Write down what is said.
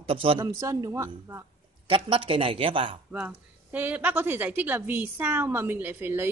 Tầm xuân. Tầm xuân đúng không ạ? Ừ. Vâng. Cắt mắt cây này ghép vào. Vâng. Thế bác có thể giải thích là vì sao mà mình lại phải lấy